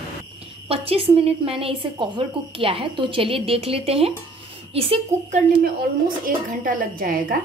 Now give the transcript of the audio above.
25 minute मैंने इसे cover cook किया है, तो चलिए देख लेते हैं। इसे कुक करने में ऑलमोस्ट 1 घंटा लग जाएगा।